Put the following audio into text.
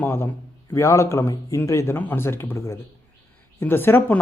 மாதம் வியாழக்கிழமை இன்றைய தினம் அனுசரிக்கப்படுகிறது. இந்த சிறப்பு.